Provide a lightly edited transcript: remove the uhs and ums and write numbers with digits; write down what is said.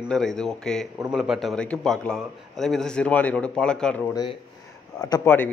Inner இது okay. Udumalaipettai வரைக்கும் பார்க்கலாம். அதேமாதிரி சிறுவாணி ரோடு, பாலக்காடு ரோடு, அட்டப்பாடி.